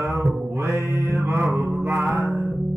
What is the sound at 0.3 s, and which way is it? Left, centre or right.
Mantra, right.